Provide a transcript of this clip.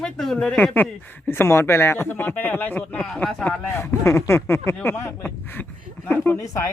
ไม่ตื่นเลยนะ FC สมอนไปแล้ว ยายสมอนไปแล้วไลฟ์สดหน้าศาลแล้ว เร็วมากเลยนะคนนี้สาย